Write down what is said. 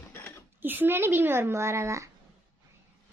İsimlerini bilmiyorum bu arada.